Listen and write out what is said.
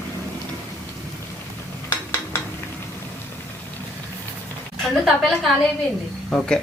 రెండు తపేలా ఖాళీ అయిపోయింది. ఓకే.